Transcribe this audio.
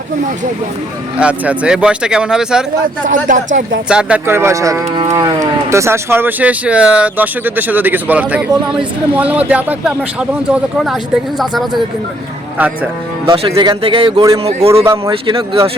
মাংস আসবে। আচ্ছা আচ্ছা, এই বয়সটা কেমন হবে স্যার? চার দাঁত, চার দাঁত। চার দাঁত করে বয়স হবে। তো স্যার, সর্বশেষ দর্শকদের উদ্দেশ্যে যদি কিছু বলার থাকে। বলো, আমার স্ক্রিনে মোবাইল নাম্বার দেওয়া থাকবে, আপনার সাধারণ যোগাযোগ করেন, আসি দেখেছেন, যাচাই বাছাই করে কিনবেন। আচ্ছা, দর্শক যেখান থেকে গরু বা মহিষ কিনুক, দর্শক।